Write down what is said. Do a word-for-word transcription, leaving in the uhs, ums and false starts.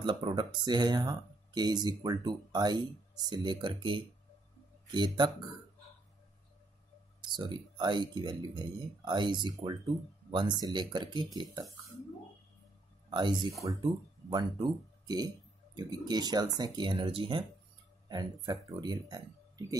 मतलब प्रोडक्ट से है यहाँ, k is equal to I से लेकर के k तक, सॉरी I की वैल्यू है ये, I is equal to one से लेकर के k तक, I is equal to one to k, क्योंकि k shells हैं, k energy है, and factorial n, ठीक है।